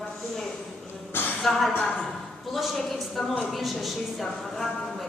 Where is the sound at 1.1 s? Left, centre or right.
Left.